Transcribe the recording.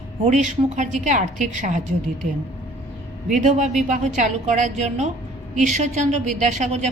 হরিশ মুখার্জিকে আর্থিক সাহায্য দিতেন। বিধবা বিবাহ চালু করার জন্য ঈশ্বরচন্দ্র বিদ্যাসাগর।